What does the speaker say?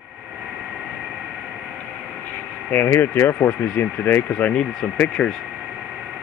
Hey, I'm here at the Air Force Museum today because I needed some pictures.